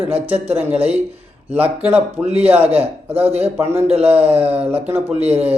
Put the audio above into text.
நட்சத்திரங்களை லக்கண புள்ளியாக, அதாவது 12 லக்கண புள்ளி.